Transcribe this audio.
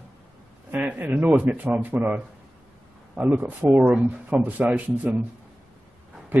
And it annoys me at times when I look at forum conversations and people